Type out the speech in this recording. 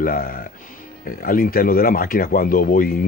all'interno della macchina quando voi